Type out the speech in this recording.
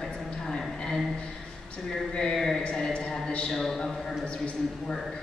Quite some time. And so we were very, very excited to have this show of her most recent work.